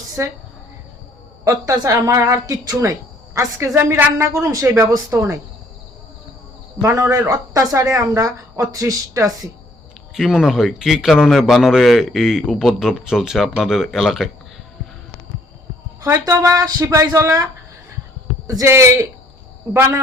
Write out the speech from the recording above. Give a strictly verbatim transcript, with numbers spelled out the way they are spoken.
করছে অত্যাচার, আমার আর কিচ্ছু নাই। আজকে যে আমি রান্না করুম সেই ব্যবস্থাও নাই। বানরের অত্যাচারে আমরা অতৃষ্ট আছি। কি মনে হয়, কি কারণে বানরে এই উপদ্রব চলছে আপনাদের এলাকায়? হয়তোবা সিপাহীজলা যে বানর।